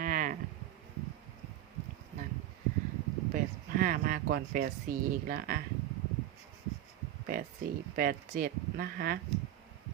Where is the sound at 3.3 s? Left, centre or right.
Right.